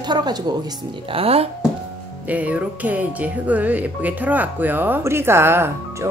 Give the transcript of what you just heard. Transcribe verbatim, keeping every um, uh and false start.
털어가지고 오겠습니다. 네, 이렇게 이제 흙을 예쁘게 털어왔고요. 뿌리가 좀